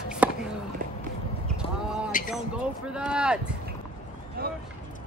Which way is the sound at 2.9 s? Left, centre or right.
Centre.